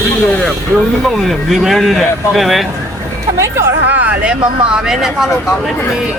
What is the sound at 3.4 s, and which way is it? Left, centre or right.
Speech, right.